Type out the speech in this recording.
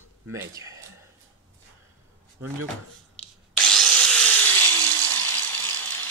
Megy. Mondjuk.